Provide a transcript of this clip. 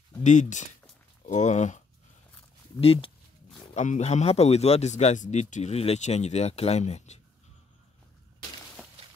Did or did I'm happy with what these guys did to really change their climate.